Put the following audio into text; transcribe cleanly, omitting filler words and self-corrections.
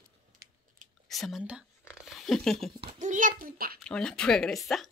사만다? 놀라보다. 올라프가 그랬어?